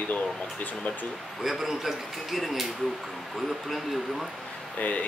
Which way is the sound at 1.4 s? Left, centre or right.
Centre.